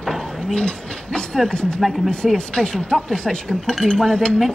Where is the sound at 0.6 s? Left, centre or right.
Left.